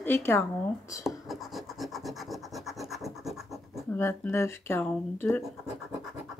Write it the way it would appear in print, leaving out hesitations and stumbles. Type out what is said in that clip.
Et 40, 29, 42.